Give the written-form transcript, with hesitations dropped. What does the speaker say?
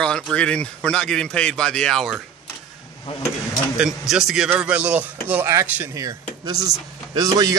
We're not getting paid by the hour. And just to give everybody a little action here. This is what you